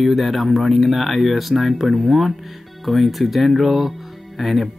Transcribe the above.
You that I'm running in iOS 9.1, going to general and.